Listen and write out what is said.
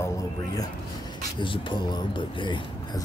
All over you is a polo, but hey, has